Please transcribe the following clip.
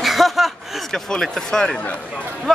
Vi ska få lite färg nu.